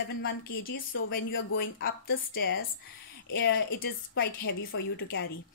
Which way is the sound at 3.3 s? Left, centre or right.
Left.